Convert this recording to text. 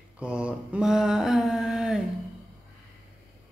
Còn mãi.